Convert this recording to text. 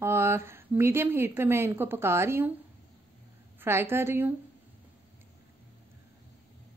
और medium heat पे मैं इनको पका रही हूँ, फ्राई कर रही हूँ।